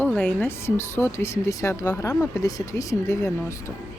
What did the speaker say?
Олейна 782 грама 58,90.